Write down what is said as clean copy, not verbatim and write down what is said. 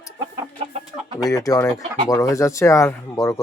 ভিডিওটি অনেক বড় হয়ে যাচ্ছে, আর বড়।